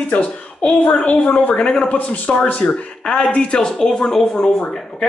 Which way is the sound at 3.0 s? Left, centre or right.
Centre.